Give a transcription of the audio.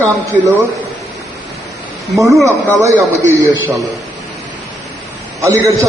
काम केलं म्हणून आपणाला यामध्ये यश आलं. अलीकडच्या.